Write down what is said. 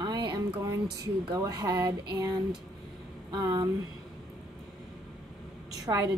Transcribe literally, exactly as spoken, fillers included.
I am going to go ahead and um, try to